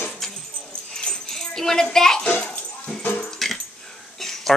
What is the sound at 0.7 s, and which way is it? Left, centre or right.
Dog, centre.